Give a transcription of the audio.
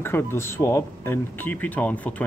Cut the swab and keep it on for 20.